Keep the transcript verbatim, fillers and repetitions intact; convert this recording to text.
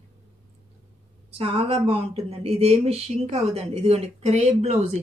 చాలా బాగుంటుందండి. ఇదేమి షింక్ అవ్వదండి. ఇదిగోండి క్రేప్ బ్లౌజ్.